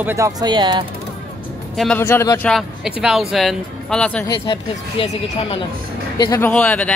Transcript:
Bit dark, so yeah. Yeah, my Jolly Butcher, 80,000. I last one his head, his PS good try man. There's people over there.